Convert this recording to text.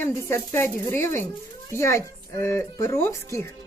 75 гривень, 5 перовських.